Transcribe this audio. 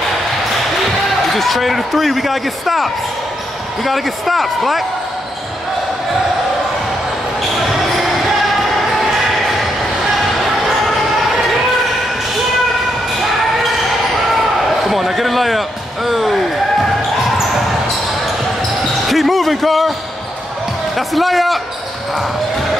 We just traded a three. We gotta get stops. We gotta get stops, Black. Come on, now get a layup. Oh. Keep moving, Carl. That's a layup.